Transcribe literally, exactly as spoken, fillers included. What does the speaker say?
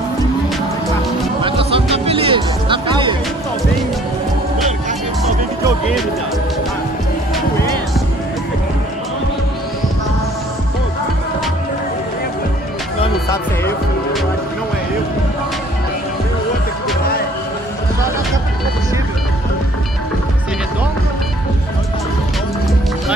Microsoft tá feliz, tá feliz. Só vem, mano, cara, só vem videogame, já. Tá? Doença. Não, não sabe se é erro, eu acho que não é erro. Tem o outro aqui do Brian. Só olhar tampa de combustível. Você é redondo?